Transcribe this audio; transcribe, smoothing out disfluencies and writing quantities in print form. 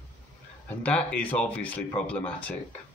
And that is obviously problematic.